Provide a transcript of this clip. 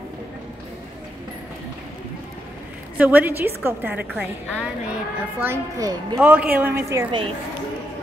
So what did you sculpt out of clay? I made a flying pig. Okay, let me see your face.